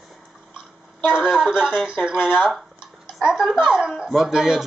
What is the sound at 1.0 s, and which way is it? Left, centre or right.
Speech, centre.